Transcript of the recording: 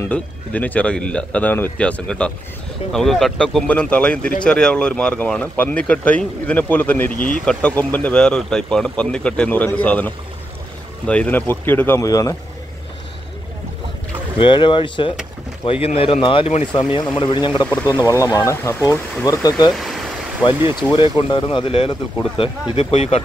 ഇതിന് ചിറകില്ല, അതാണ് വ്യത്യാസം കേട്ടോ. നമുക്ക് കട്ടക്കൊമ്പനും തളയും തിരിച്ചറിയാനുള്ള ഒരു മാർഗമാണ്. പന്നിക്കട്ടയും ഇതിനെപ്പോലെ തന്നെ ഇരിക്കും. ഈ കട്ടക്കൊമ്പന്റെ വേറൊരു ടൈപ്പാണ് പന്നിക്കട്ട എന്ന് പറയുന്ന സാധനം. എന്താ ഇതിനെ പൊക്കിയെടുക്കാൻ പോവുകയാണ്. വ്യാഴാഴ്ച വൈകുന്നേരം 4 മണി സമയം നമ്മുടെ വിഴിഞ്ഞം കടപ്പുറത്ത് വന്ന വള്ളമാണ്. അപ്പോൾ ഇവർക്കൊക്കെ വലിയ ചൂരയൊക്കെ ഉണ്ടായിരുന്നു, അത് ലേലത്തിൽ കൊടുത്ത് ഇതിപ്പോൾ ഈ